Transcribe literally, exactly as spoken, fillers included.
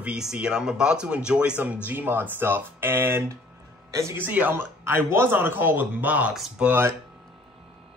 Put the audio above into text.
V C, and I'm about to enjoy some Gmod stuff, and as you can see, I'm, I was on a call with Mox, but